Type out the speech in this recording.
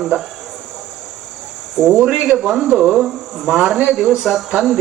ಊರಿಗೆ ಬಂದು ಮಾರನೇ ದಿವಸ ತಂದೆ.